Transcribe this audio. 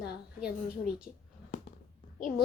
이게 뭔 소리지? 이게.